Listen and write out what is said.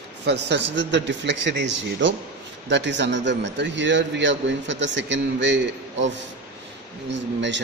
For such that the deflection is 0. That is another method. Here we are going for the second way of measurement.